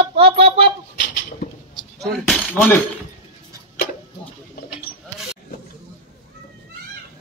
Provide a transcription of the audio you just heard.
Up, up, up. No lift.